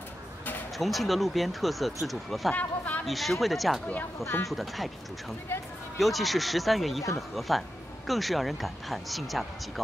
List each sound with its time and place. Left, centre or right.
0.7 s speech: centre
2.5 s speech: left
3.1 s speech: centre
5.9 s speech: centre